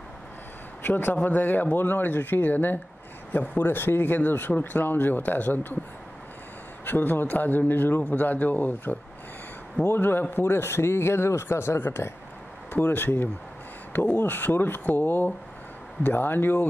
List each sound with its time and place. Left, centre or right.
0.8 s speech: left
6.9 s speech: left
12.7 s speech: left